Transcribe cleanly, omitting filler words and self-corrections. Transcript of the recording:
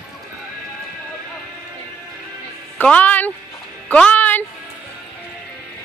Go on. Go on.